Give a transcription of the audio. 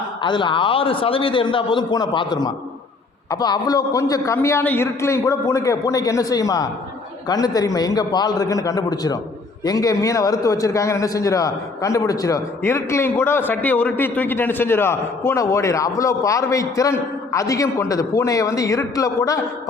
அதில் 6% இருந்தால் போதும் பூனை பார்த்துருமா. அப்போ அவ்வளோ கொஞ்சம் கம்மியான இருட்டிலையும் கூட பூனைக்கு என்ன செய்யுமா? கண்ணு தெரியுமா? எங்கே பால் இருக்குன்னு கண்டுபிடிச்சிரும். எங்கே மீனை வறுத்து வச்சுருக்காங்கன்னு என்ன செஞ்சிடும்? கண்டுபிடிச்சிரும். இருட்டிலையும் கூட சட்டியை உருட்டி தூக்கிட்டு என்ன செஞ்சிடும்? பூனை ஓடிடும். அவ்வளோ பார்வை திறன் அதிகம் கொண்டது பூனையை வந்து இருட்டில் கூட.